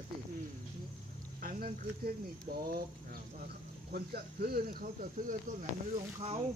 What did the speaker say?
อันนั้นคือเทคนิคบอกว่าคนจะซื้อเนี่ยเขาจะซื้อต้นไหนมันเรื่องของเขา